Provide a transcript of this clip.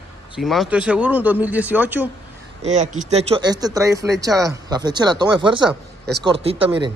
Si más estoy seguro, un 2018. Aquí está hecho, este trae flecha, la flecha de la toma de fuerza es cortita, miren.